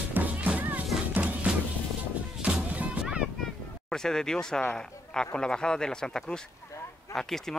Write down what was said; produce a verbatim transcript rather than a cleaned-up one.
Sea de Dios a, a, con la bajada de la Santa Cruz. Aquí, estimado.